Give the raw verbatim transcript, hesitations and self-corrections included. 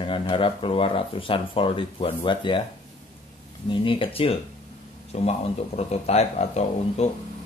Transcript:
Jangan harap keluar ratusan volt ribuan watt ya. Mini kecil, cuma untuk prototipe atau untuk.